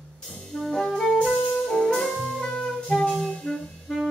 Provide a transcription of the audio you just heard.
(no speech)